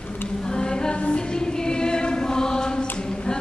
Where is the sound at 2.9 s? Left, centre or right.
Left.